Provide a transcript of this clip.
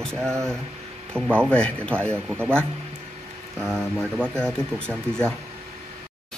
Sẽ thông báo về điện thoại của các bác. Và mời các bác tiếp tục xem video.